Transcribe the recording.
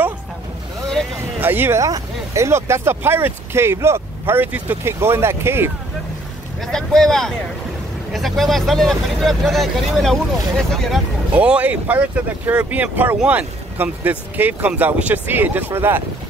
Allí, ¿verdad? Hey, look, that's the Pirates Cave. Look, pirates used to go in that cave. Esta cueva sale de la película Piratas del Caribe, la 1, ese de. Oh, hey, Pirates of the Caribbean Part 1. This cave comes out. We should see it just for that.